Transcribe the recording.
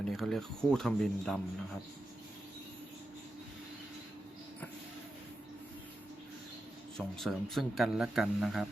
อันนี้เขาเรียกคู่ทมิฬดำนะครับ ส่งเสริมซึ่งกันและกันนะครับ